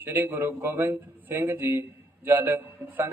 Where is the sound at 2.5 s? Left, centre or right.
Right.